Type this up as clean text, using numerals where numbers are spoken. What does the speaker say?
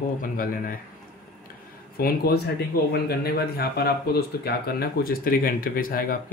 को ओपन कर लेना है। Phone call setting को ओपन करने के बाद यहाँ पर आपको दोस्तों क्या करना है, कुछ इस तरीके का इंटरफेस आएगा आपके।